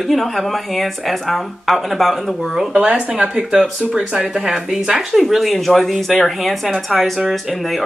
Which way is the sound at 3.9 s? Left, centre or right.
Centre.